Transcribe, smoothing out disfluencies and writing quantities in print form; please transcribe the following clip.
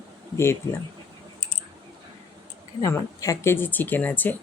দিয়ে দিলাম। এখানে আমার 1 কেজি চিকেন আছে।